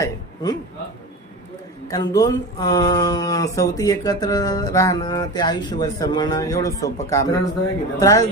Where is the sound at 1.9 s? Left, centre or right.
Centre.